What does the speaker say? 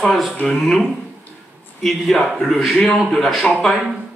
Face de nous, il y a le géant de la Champagne.